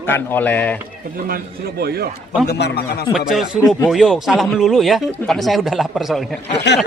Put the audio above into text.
Kan oleh Penggemar Surabaya. Penggemar makanan Pecel Surabaya, salah melulu ya, karena saya udah lapar soalnya.